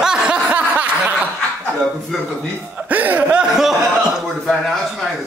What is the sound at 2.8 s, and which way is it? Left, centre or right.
Speech, right.